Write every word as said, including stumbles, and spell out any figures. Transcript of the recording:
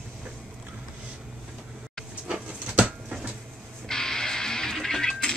(no speech)